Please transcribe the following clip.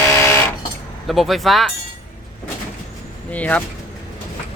ระบบไฟฟ้า นี่ครับ